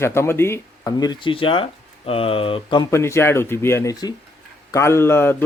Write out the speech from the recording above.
शेतामध्ये मिरचीच्या कंपनीची ॲड होती बियाण्याची. काल.